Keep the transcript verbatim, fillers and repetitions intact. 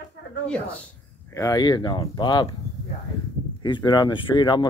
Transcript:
Yes. Yeah, you know Bob. He's been on the street almost.